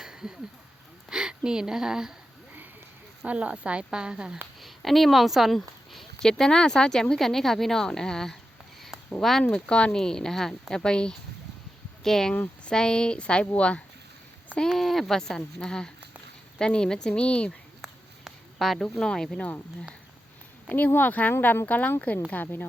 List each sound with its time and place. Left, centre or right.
0.0 s a sound: centre
1.5 s speech: centre
3.2 s speech: right
4.6 s speech: centre
9.5 s speech: centre
12.3 s speech: left
12.7 s speech: centre
14.7 s speech: centre
17.8 s a sound: centre
19.4 s speech: left
20.7 s speech: left